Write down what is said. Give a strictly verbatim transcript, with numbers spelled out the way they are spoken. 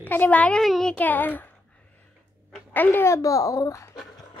Daddy, why don't you get under a bottle?